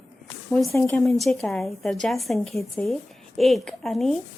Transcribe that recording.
मूळ संख्या म्हणजे काय? तर ज्या संख्येचे एक आणि